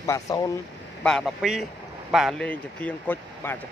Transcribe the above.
បាទ0បាទ12បាទលេងចង្គៀងគុជបាទ។